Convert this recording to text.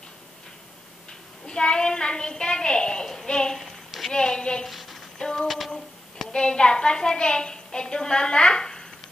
La hermanita de la panza de tu mamá.